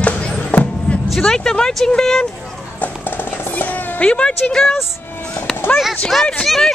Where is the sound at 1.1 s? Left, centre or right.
Centre.